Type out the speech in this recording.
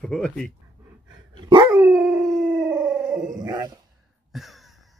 Boy.